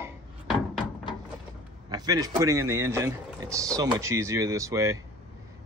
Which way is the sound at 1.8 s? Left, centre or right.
Centre.